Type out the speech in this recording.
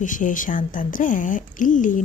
ವಿಶೇಷ ಅಂತಂದರೆ ಇಲ್ಲಿ.